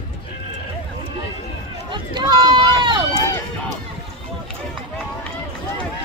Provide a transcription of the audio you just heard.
Let's go!